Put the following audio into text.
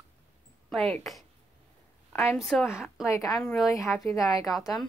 Like, I'm really happy that I got them.